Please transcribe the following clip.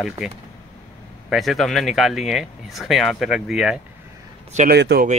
के। पैसे तो हमने निकाल लिए हैं, इसको यहाँ पे रख दिया है। चलो ये तो हो गई।